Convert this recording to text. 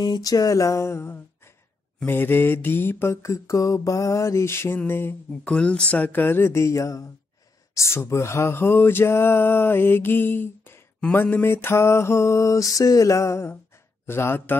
चला, मेरे दीपक को बारिश ने गुलसा कर दिया। सुबह हो जाएगी, मन में था हौसला, रात।